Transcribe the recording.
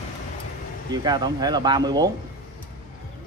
Chiều cao tổng thể là 34.